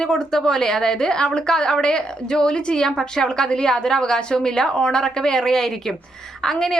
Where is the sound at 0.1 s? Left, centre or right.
Centre.